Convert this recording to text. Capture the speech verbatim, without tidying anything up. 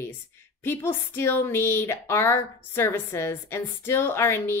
People still need our services and still are in need.